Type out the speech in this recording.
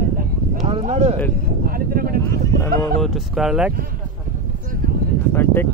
Go to square leg. Take.